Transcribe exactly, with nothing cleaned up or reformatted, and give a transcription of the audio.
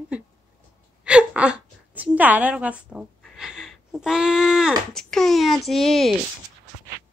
아, 침대 아래로 갔어. 소다야, 축하해야지.